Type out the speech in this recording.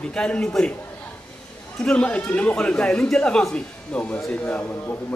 Bi kaay leen ñu bëri, tuddal ma ay tur ne ma xoolal gars yi nañ jël avance bi. Non, man Seydina, man bokkuma.